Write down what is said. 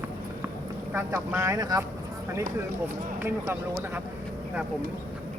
การจับไม้นะครับ อันนี้คือผมไม่มีความรู้นะครับ แต่ผม